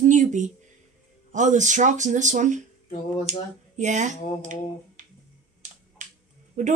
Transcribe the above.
Newbie. Oh, there's sharks in this one. Oh, was there? Yeah. Oh. We don't.